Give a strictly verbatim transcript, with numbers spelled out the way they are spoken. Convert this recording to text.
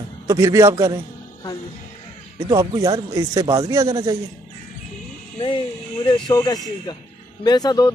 तो फिर भी आप कर रहे हैं? हाँ जी। नहीं तो आपको यार इससे बाज नहीं आ जाना चाहिए? नहीं, मुझे शौक है इस चीज़ का। मेरे साथ दो।